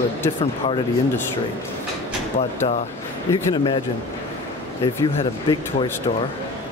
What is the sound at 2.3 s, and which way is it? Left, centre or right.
Speech, left.